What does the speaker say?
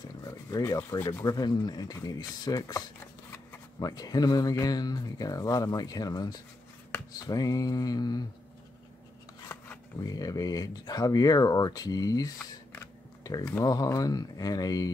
Really great. Alfredo Griffin, 1986. Mike Henneman again. We got a lot of Mike Hennemans. Swain. We have a Javier Ortiz, Terry Mulholland, and a